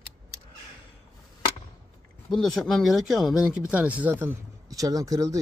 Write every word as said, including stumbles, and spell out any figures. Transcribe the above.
Bunu da sökmem gerekiyor ama benimki bir tanesi zaten içeriden kırıldı.